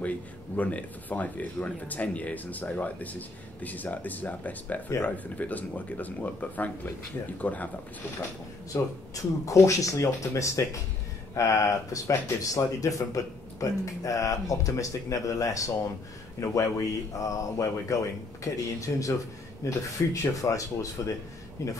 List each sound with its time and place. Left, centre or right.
0.6 s speech: left
8.7 s speech: left
9.1 s speech: left